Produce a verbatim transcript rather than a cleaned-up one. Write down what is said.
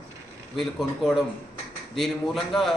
వీళ్ళు కొనుక్కోవడం, దీని మూలంగా.